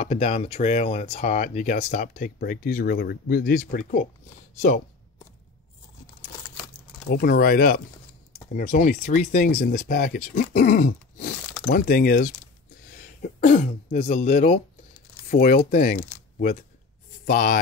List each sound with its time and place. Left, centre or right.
0.0 s speech: left
7.1 s speech: left
17.3 s speech: left